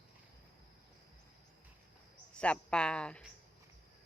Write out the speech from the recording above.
สับปลา